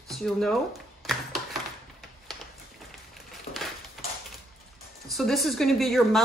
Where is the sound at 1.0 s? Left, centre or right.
Centre.